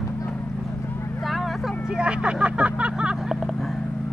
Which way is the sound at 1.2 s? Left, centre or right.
Centre.